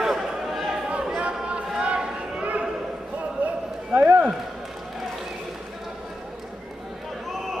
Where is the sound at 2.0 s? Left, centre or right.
Centre.